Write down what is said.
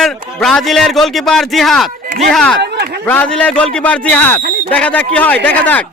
ব্রাজিলের গোলকিপার জিহাদ, জিহাদ, ব্রাজিলের গোলকিপার জিহাদ। দেখা যাক কি হয়, দেখা যাক।